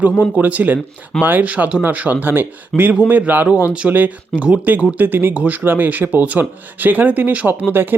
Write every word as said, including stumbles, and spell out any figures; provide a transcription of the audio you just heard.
ভ্রমণ করেছিলেন মায়ের সাধনার সন্ধানে। বীরভূমের রাঢ় অঞ্চলে ঘুরতে ঘুরতে তিনি ঘোষগ্রামে এসে পৌঁছন। সেখানে তিনি স্বপ্ন দেখেন।